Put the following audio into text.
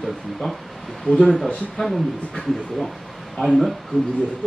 않습니까? 도전했다가 실패한 놈들이 있을 거 아니겠어요? 아니면 그 무리에서 또.